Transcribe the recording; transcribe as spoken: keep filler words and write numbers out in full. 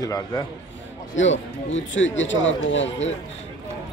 Da. Yox, bu üçü geçənlər boğazdır.